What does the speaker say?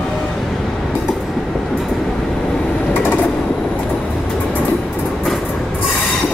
(no speech)